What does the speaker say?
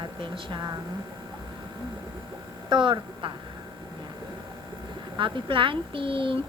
Natin siyang torta. Ayan. Happy planting!